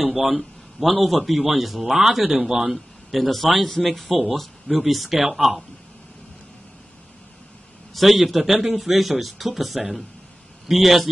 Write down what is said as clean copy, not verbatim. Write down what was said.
Than 1, 1 over B1 is larger than 1, then the seismic force will be scaled up. Say if the damping ratio is 2%, BS.